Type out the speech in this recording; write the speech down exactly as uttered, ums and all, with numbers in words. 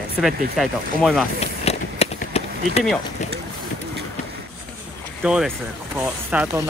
滑っていきたいと思います。行ってみよう。どうです？ここスタートに。